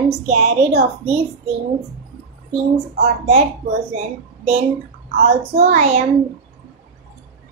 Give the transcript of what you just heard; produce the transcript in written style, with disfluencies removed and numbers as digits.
Scared of these things or that person, then also I am.